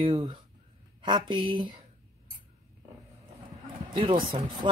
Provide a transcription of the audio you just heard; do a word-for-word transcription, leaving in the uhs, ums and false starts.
Happy, doodle some flowers.